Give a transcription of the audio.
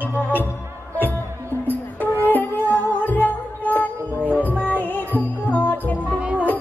เรารักกันทำไมต้องกอดกันด้